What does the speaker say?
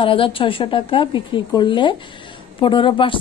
4600 টাকা বিক্রি করলে 15%